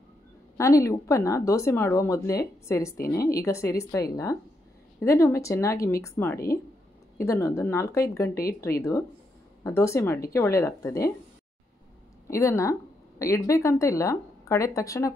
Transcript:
ನಾನಿಲ್ಲಿ ಉಪ್ಪನ್ನು ದೋಸೆ ಮಾಡುವ ಮೊದಲೇ ಸೇರಿಸ್ತೇನೆ, ಈಗ ಸೇರಿಸ್ತಾ ಇಲ್ಲ. ಇದನ್ನು ಒಮ್ಮೆ ಚೆನ್ನಾಗಿ ಮಿಕ್ಸ್ ಮಾಡಿ ಇದನ್ನೊಂದು 4-5 ಗಂಟೆ ಇಟ್ಟರೆ ಇದು ದೋಸೆ ಮಾಡಲಿಕ್ಕೆ ಒಳ್ಳೆಯದಾಗ್ತದೆ. ಇದನ್ನು ಇಡಬೇಕಂತ ಇಲ್ಲ, ಕಡೆದ ತಕ್ಷಣ.